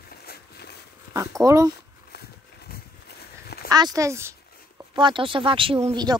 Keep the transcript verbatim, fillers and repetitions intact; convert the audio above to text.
Acolo. Astăzi poate o să fac și un video.